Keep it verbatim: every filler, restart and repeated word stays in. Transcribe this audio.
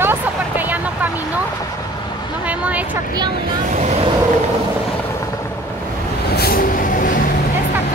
Porque ya no caminó. Nos hemos hecho aquí a un lado. Esta